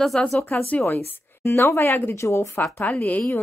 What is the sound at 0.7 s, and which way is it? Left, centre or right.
A woman's voice, left.